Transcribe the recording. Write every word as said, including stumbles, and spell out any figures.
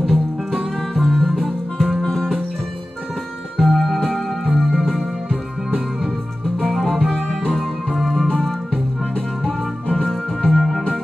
(no speech)